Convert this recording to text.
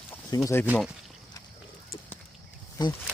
สิงใส่พี่น้อง